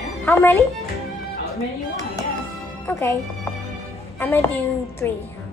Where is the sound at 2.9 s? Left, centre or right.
Centre.